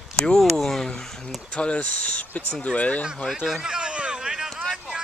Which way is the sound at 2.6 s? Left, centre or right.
Left.